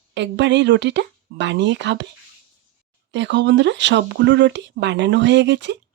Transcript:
একবার এই রুটিটা বানিয়ে খাবে। দেখো বন্ধুরা, সবগুলো রুটি বানানো হয়ে গেছে।